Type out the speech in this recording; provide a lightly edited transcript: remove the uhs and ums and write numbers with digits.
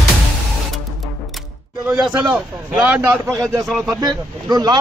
ఉద్యోగం చేస్తాను, law and order ప్రకారం చేస్తాను తండ్రి. నువ్వు లా.